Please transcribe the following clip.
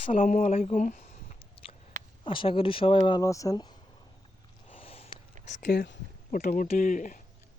আসসালামু আলাইকুম, আশা করি সবাই ভালো আছেন। আজকে মোটামুটি।